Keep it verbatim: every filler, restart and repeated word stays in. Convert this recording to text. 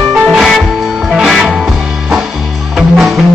(no speech)